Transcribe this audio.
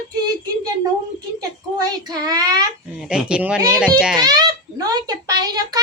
ทีกินแต่นมกินแต่กล้วยครับ ได้กินงวดนี้ละจ้า น้อยจะไปแล้วค